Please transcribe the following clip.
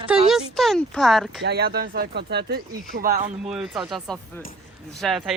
To jest ten park. Ja jadłem sobie kotlety i Kuba on mówił cały czas, że te.